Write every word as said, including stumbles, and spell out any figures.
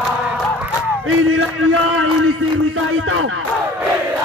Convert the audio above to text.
Inilah dia, ini si rusa hitam.